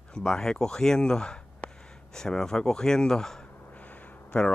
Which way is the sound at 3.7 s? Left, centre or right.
Left.